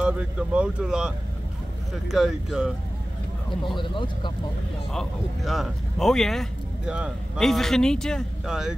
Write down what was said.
Heb ik de motor gekeken. Je hebt onder de motorkap mogen kijken. Oh. Ja. Mooi hè? Ja. Maar, Even genieten. Ja, ik